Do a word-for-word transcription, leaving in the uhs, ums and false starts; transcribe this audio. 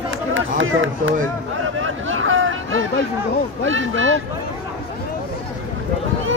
عشر ثواني. اهو diving اهو، diving اهو.